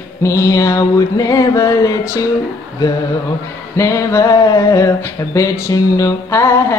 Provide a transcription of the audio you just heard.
Me, I would never let you go. Never. I bet you know I.